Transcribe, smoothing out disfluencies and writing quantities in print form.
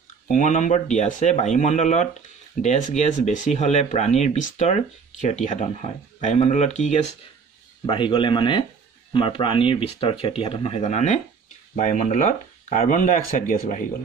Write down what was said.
নম্বৰত দিয়া আছে, বায়ুমণ্ডলত ডেছ গেছ বেছি হ'লে প্ৰাণীৰ বিস্তৰ ক্ষতিসাধন হয়। বায়ুমণ্ডলত কি গেছ বাঢ়ি গ'লে মানে আমাৰ প্ৰাণীৰ বিস্তৰ ক্ষতিসাধন হয় জানানে? বায়ুমণ্ডলত carbon dioxide gas বাঢ়ি গ'লে।